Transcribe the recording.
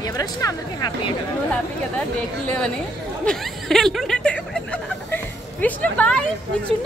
ఎవరు వచ్చినా అందరికీ హ్యాపీ కదా. నువ్వు హ్యాపీ కదా డేట్లు లేవని. విష్ణు బాయ్. నీ చున్నీ.